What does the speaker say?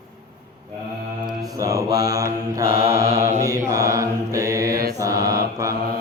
Ukāsa vandāmi bhante, sabbaṃ